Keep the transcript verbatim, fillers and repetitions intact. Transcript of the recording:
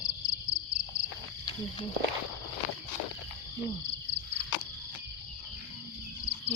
อืม